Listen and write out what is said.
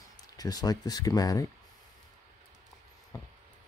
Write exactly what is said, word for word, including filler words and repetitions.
Just like the schematic.